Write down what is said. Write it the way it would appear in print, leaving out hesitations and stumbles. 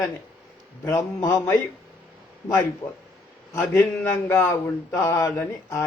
బ్రహ్మమై మారిపోతుంది, అభిన్నంగా ఉంటాడని.